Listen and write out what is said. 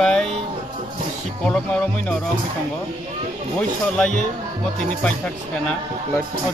Prai bisi kolokma romwi no romwi tongo. Boiso laiwi mo tini paithak sena. O.